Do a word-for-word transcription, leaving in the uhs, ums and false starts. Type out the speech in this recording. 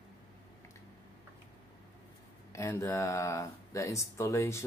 And uh, the installation.